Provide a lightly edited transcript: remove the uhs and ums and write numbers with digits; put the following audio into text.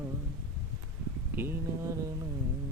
কিনার।